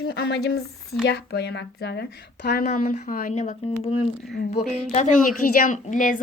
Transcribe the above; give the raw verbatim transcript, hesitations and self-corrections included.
Amacımız siyah boyamak zaten. Parmağımın haline bakın. Bunu bu zaten yıkayacağım.